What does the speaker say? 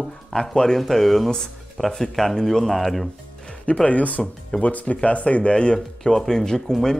a 40 anos para ficar milionário. E para isso, eu vou te explicar essa ideia que eu aprendi com o